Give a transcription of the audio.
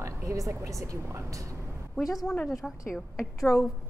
He was like, what is it you want? We just wanted to talk to you. I drove